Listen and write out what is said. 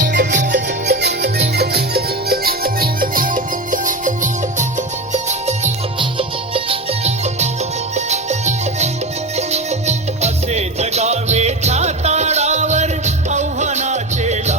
असे जगावे छाताडावर आव्हानाचे.